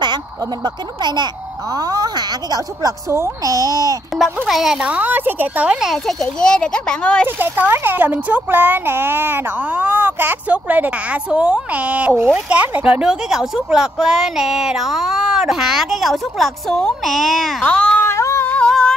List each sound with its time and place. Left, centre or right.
3.4 s a child's voice: right
4.2 s speech: centre
4.8 s a woman's voice: right
5.7 s a woman's voice: centre
6.4 s speech: centre
7.3 s speech: right
10.5 s a woman's voice: right
13.0 s a woman's voice: centre
17.6 s speech: centre
18.0 s singing: left
18.7 s singing: centre